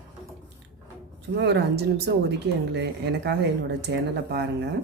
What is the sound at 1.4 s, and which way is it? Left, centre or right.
Speech, right.